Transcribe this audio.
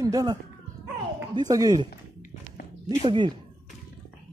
Ndala. Disa gili. Disa gili.